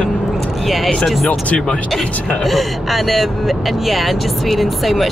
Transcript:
Yeah, it's just not too much detail. And just feeling so much.